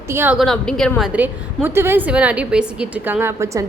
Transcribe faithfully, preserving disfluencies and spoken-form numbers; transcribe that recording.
ஆகணும் அப்படிங்கிற மாதிரி முத்துவேல் சிவனாண்டி பேசிக்கிட்டு இருக்காங்க. அப்போ சந்திரா.